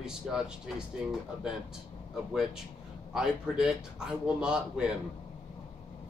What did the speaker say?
Scotch tasting event, of which I predict I will not win.